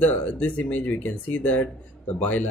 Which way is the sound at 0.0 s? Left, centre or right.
Left.